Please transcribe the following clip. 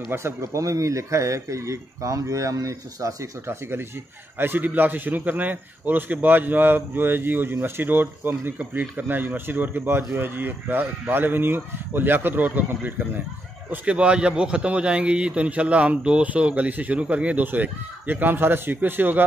WhatsApp ग्रुपों में भी लिखा है कि ये काम जो है हमने 187 188 गली से ICT block से शुरू करना है और उसके बाद जो है जी वो यूनिवर्सिटी रोड को हमने कंप्लीट करना है। यूनिवर्सिटी रोड के बाद जो है जी इकबाल एवेन्यू और लियाकत रोड को कंप्लीट करना है। उसके बाद जब वो ख़त्म हो जाएंगे जी तो इंशाल्लाह हम 200 गली से शुरू करेंगे, 201। ये काम सारा सीक्वेंस से होगा।